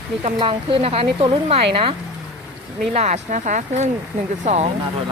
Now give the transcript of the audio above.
มีกำลังขึ้นนะคะอันนี้ตัวรุ่นใหม่นะ Mirage นะคะเครื่อง 1.2 หน้าถอย